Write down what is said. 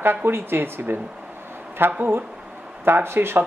টাকা কড়ি চেয়েছিলেন। ঠাকুর তার সেই।